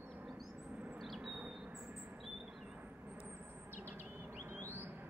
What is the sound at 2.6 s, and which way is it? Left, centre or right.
Vehicle, right.